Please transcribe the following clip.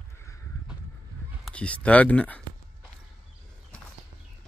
Qui stagne.